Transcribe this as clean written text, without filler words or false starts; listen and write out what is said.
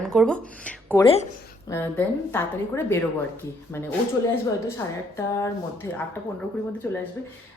করব, করে দেন তাড়াতাড়ি করে বেরোবো আর কি। মানে ও চলে আসবে হয়তো 8:30টার মধ্যে, 8:15-20-র মধ্যে চলে আসবে।